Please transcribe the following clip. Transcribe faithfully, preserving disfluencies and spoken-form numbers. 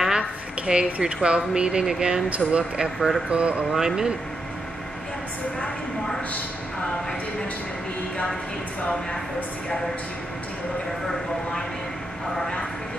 Math K through twelve meeting again to look at vertical alignment. Yeah, so back in March, um, I did mention that we got the K twelve math folks together to take a look at our vertical alignment of our math curriculum.